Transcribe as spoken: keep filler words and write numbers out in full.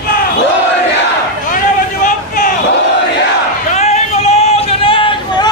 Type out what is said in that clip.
Ganpati Bappa! जय बोलो गणेश.